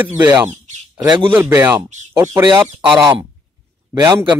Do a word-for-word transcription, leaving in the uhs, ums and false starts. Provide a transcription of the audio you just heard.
व्यायाम, रेगुलर व्यायाम और पर्याप्त आराम। व्यायाम करने।